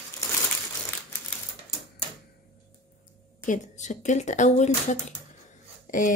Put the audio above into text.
كده شكلت أول شكل.